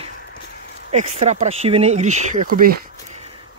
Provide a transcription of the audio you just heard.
Extra prašiviny, i když jakoby.